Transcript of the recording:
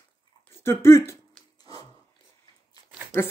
Cette pute.